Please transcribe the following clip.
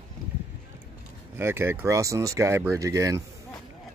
Okay, crossing the sky bridge again.